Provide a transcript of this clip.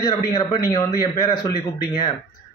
அப்படிங்கிறப்ப நீங்கள் வந்து என் பேரை சொல்லி கூப்பிட்டீங்க.